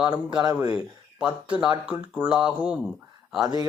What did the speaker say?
காணும் கனவு 10 நாட்களுக்குள்ளாகும். அதிக.